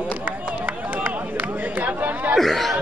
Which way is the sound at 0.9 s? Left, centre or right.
Right.